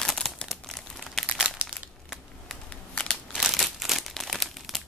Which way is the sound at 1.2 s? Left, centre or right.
Centre.